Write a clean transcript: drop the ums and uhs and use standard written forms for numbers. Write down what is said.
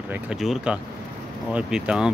है खजूर का और बादाम।